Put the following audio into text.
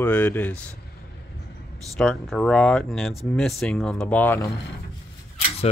Wood is starting to rot and it's missing on the bottom.